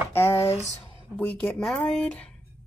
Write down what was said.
As we get married.